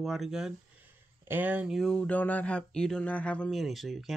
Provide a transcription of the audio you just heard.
Water gun, and you do not have immunity, so you can't.